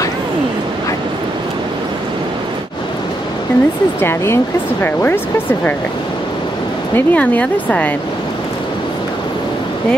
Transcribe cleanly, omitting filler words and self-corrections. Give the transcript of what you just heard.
Hi. And this is Daddy and Christopher. Where's Christopher? Maybe on the other side. They